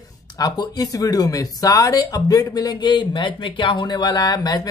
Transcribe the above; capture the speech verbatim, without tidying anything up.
आपको इस वीडियो में सारे अपडेट मिलेंगे, मैच में क्या होने वाला है, मैच में।